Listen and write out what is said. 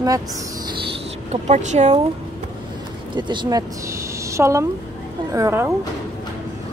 Met carpaccio. Dit is met zalm, €1.